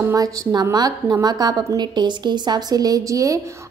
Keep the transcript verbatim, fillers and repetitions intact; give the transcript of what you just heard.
चम्मच नमक। नमक आप अपने टेस्ट के हिसाब से लीजिए।